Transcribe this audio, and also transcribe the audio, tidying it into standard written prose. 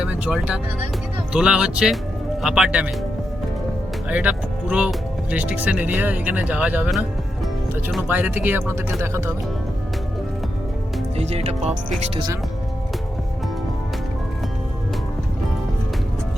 ড্যামের জলটা তোলা হচ্ছে আপার ড্যামে। আর এটা পুরো রেস্ট্রিকশন এরিয়া, এখানে যাওয়া যাবে না, তার জন্য বাইরে থেকেই আপনাদেরকে দেখাতে হবে। এই যে এটা পাম্পিং স্টেশন।